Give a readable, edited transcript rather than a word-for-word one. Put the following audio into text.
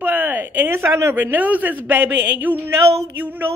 And it's on the Renuzit, baby. And you know.